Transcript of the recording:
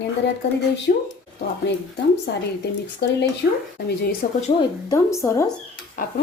અંદર એડ કરી દઈશું. તો આપણે એકદમ સારી રીતે મિક્સ કરી લઈશું. તમે જોઈ શકો છો, એકદમ સરસ આપણું.